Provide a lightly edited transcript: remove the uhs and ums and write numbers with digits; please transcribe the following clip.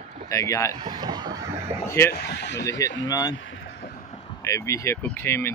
That got hit. It was a hit and run. A vehicle came and